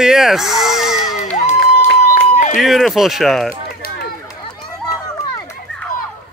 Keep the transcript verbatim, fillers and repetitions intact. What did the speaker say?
Yes! Beautiful shot.